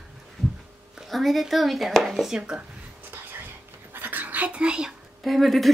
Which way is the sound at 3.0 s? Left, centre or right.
Right.